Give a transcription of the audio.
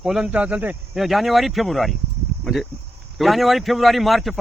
Pollen चालते जानेवारी फेब्रुवारी. म्हणजे जानेवारी, फेब्रुवारी, मार्च.